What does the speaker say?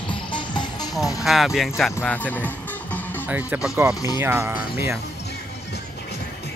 ຫ້ອງຄ້າວຽງຈັນວ່າຊັ້ນເດ. ອັນນີ້ຈະປະກອບມີຫຍັງ?